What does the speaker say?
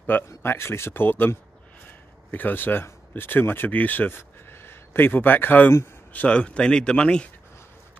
But I actually support them because there's too much abuse of people back home, so they need the money.